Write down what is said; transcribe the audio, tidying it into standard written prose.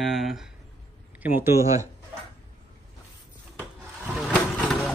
Cái motor thôi.